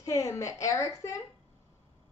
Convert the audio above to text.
Tim Erixon.